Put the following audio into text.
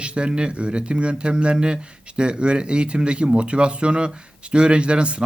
Öğretim yöntemlerini, işte eğitimdeki motivasyonu, işte öğrencilerin sınav